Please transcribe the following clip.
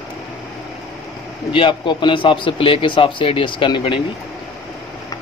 ये आपको अपने हिसाब से प्ले के हिसाब से एडजस्ट करनी पड़ेगी।